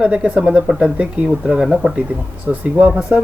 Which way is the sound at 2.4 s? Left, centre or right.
Right.